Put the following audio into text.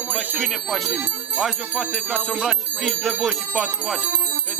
Mai câine pașim. Azi o fată ca ți-o îmbraci, 5 de voi și 4 vaci. Pe